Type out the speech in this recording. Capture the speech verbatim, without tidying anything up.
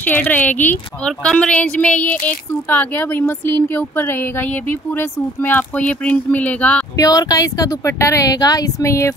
Shade रहेगी। और कम range में ये एक सूट आ गया, वही मसलिन के ऊपर रहेगा। ये भी पूरे सूट में आपको ये प्रिंट मिलेगा। प्योर का इसका दुपट्टा रहेगा, इसमें ये।